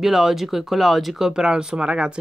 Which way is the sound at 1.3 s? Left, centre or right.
Centre.